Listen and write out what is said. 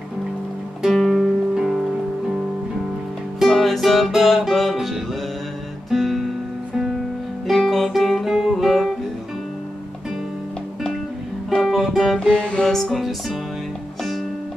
Faz a barba no gilete e continua pelo aponta dedo as condições.